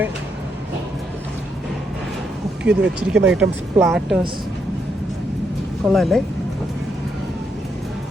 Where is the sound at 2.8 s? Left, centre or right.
Right.